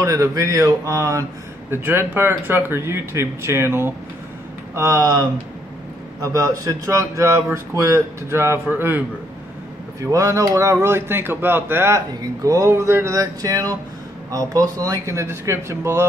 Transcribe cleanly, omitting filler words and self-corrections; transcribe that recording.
A video on the Dread Pirate Trucker YouTube channel about should truck drivers quit to drive for Uber. If you want to know what I really think about that, you can go over there to that channel. I'll post a link in the description below.